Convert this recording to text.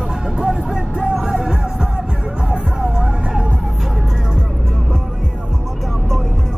And Bunny's been down like last night, nigga. I'm a 500 nigga with the 40 pound.